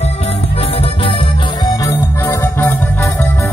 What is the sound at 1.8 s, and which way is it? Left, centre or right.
Music, centre.